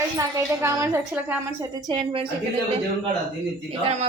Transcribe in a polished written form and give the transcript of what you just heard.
నాకైతే కామెంట్ సెక్షన్లో కామెంట్స్ అయితే చేయండి ఫ్రెండ్స్. ఇక్కడ మా.